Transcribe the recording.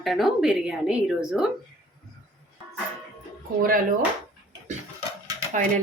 Mutton biryani ఈరోజు. కూరలు final.